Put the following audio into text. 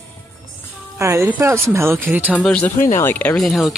Alright, they put out some Hello Kitty tumblers. They're putting out like everything Hello